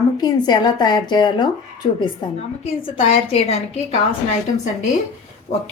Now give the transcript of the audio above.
నమ్కీన్స్ ఎలా తయారు చేయాలో చూపిస్తాను. నమ్కీన్స్ తయారు చేయడానికి కావాల్సిన ఐటమ్స్ అండి. 1